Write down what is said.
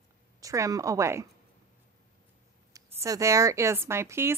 Trim away. So there is my piece.